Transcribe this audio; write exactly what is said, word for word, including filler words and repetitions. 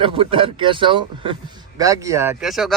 પુત્ર કેશવ ગાગિયા, કેશવ.